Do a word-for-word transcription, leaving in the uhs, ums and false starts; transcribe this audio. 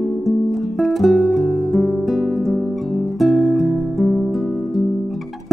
(no speech)